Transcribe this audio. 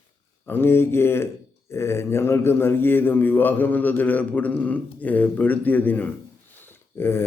അങ്ങേക്ക് ഞങ്ങൾക്ക് നൽകിയതും വിവാഹബന്ധത്തിൽ ഏർപ്പെടുത്തിയതിനും.